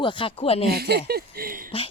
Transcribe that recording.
คั่วคักคั่วแน่แท้ ไป